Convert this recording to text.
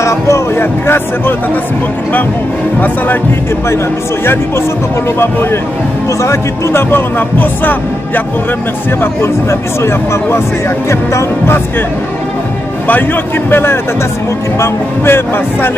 Rapport ya grâce oyo Tata Simon Kimbangu asalaki epai na biso. Ya liboso, tokoloba boye: tozalaki tout d'abord na posa ya koremercier bakonzi na biso ya paroisse ya Cape Town, parce que bayoki mbela ya Tata Simon Kimbangu mpe basale.